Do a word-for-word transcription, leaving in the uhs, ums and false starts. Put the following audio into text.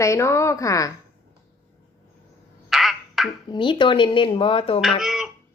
ใดน้อค่ะ ฮะ มีตัวเน้นๆบ่ตัวมัก